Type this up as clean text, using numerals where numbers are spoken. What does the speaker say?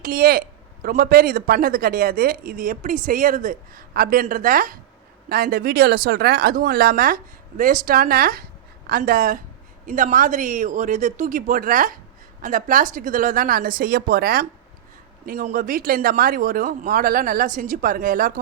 வீட்லேயே ரொம்ப பேர் இது பண்ணது கிடையாது. இது எப்படி செய்யறது அப்படின்றத நான் இந்த வீடியோவில் சொல்கிறேன். அதுவும் இல்லாமல் வேஸ்ட்டான இந்த மாதிரி ஒரு இது தூக்கி போடுற அந்த பிளாஸ்டிக் இதில் தான் நான் செய்ய போகிறேன். நீங்கள் உங்கள் வீட்டில் இந்த மாதிரி ஒரு மாடலாக நல்லா செஞ்சு பாருங்கள். எல்லாருக்கும்.